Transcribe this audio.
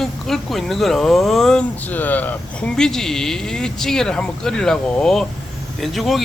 끓고 있는 거는 콩비지 찌개를 한번 끓이려고 돼지고기.